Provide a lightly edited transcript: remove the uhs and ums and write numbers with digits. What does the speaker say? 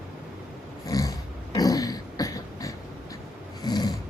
(no speech)